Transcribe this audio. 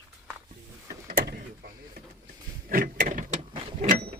ที่อยู่ฝั่งนี้